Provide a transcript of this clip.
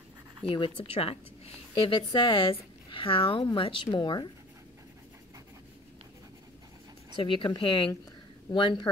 you would subtract. If it says how much more, so if you're comparing one